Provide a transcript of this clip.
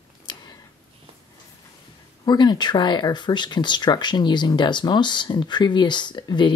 We're going to try our first construction using Desmos. In the previous